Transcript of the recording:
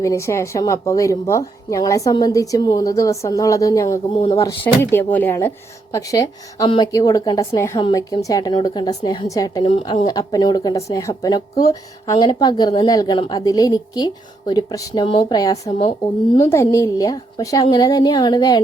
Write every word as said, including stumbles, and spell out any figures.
ഇതിന് ശേഷം അപ്പോൾ വരുമ്പോൾ ഞങ്ങളെ സംബന്ധിച്ച് മൂന്ന് ദിവസം എന്നുള്ളത് ഞങ്ങൾക്ക് മൂന്ന് വർഷം കിട്ടിയ പോലെയാണ്. പക്ഷേ അമ്മയ്ക്ക് കൊടുക്കേണ്ട സ്നേഹം അമ്മയ്ക്കും, ചേട്ടന് കൊടുക്കേണ്ട സ്നേഹം ചേട്ടനും, അങ്ങ് അപ്പന് കൊടുക്കേണ്ട സ്നേഹം അപ്പനൊക്കെ അങ്ങനെ പകർന്ന് നൽകണം. അതിലെനിക്ക് ഒരു പ്രശ്നമോ പ്രയാസമോ ഒന്നും തന്നെ ഇല്ല. പക്ഷെ അങ്ങനെ തന്നെയാണ് വേണ്ടത്.